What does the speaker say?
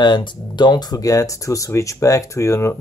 And don't forget to switch back to your